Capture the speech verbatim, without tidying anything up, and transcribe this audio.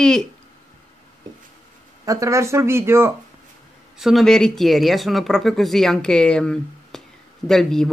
Attraverso il video sono veritieri, eh, sono proprio così anche mm, dal vivo.